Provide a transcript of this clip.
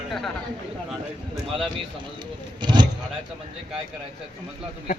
तुम्हाला मी समजलो काय काढायचं म्हणजे काय करायचं समजला तुम्ही?